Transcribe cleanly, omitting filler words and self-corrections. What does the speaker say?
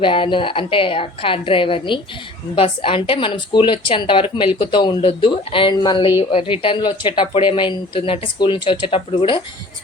Van అంటే car డ్రైవర్ని. Bus అంటే మనం స్కూల్ వచ్చేంత వరకు మెలకువతో ఉండొద్దు. అండ్ మళ్ళీ రిటర్న్లో వచ్చేటప్పుడు ఏమైతుందంటే స్కూల్ నుంచి వచ్చేటప్పుడు కూడా.